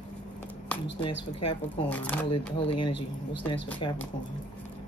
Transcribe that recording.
What's next for Capricorn? Holy, holy energy. What's next for Capricorn?